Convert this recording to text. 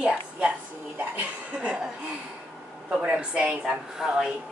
Yes, we need that. But what I'm saying is I'm probably